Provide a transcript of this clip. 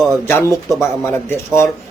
যানমুক্ত মানে শহর।